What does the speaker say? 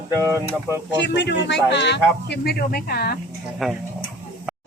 เดินอำเภอโก ชิมให้ดูไหม สุมพิสัย คะ ครับ ชิมให้ดูไหมคะ